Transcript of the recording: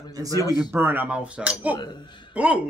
And see if we can burn our mouths out. Ooh. Ooh.